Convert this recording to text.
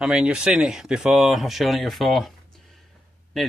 I mean, you've seen it before, I've shown it before.